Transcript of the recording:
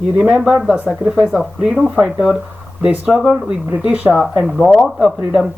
He remembered the sacrifice of freedom fighter. They struggled with British and brought a freedom.